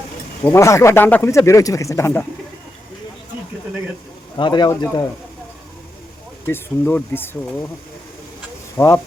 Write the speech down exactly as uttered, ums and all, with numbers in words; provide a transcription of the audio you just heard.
ও মানে একবার ডান্ডা খুলেছে, বেরোয় চলে গেছে ডান্ডা। তাড়াতাড়ি আবার যেতে হবে। কি সুন্দর দৃশ্য সব।